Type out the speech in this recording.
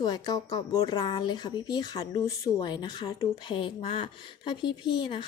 วยเก่าๆโบราณเลยค่ะพี่ๆค่ะดูสวยนะคะ ดูแพงมาก ถ้าพี่ๆนะคะ